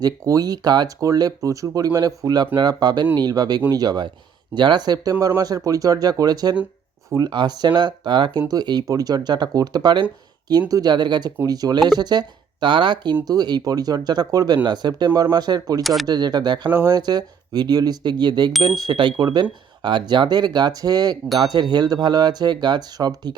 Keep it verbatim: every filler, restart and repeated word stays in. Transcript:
যে কই কাজ করলে প্রচুর পরিমাণে ফুল আপনারা পাবেন নীল বা বেগুনি জবায়। যারা সেপ্টেম্বর মাসের পরিচর্যা করেছেন, ফুল আসছে না, তারা কিন্তু এই পরিচর্যাটা করতে পারেন। কিন্তু যাদের কাছে কুঁড়ি চলে এসেছে তারা কিন্তু এই পরিচর্যাটা করবেন না। সেপ্টেম্বর মাসের পরিচর্যা যেটা দেখানো হয়েছে ভিডিও লিস্টে গিয়ে দেখবেন, সেটাই করবেন। আর যাদের গাছে গাছের হেলথ ভালো আছে, গাছ সব ঠিক।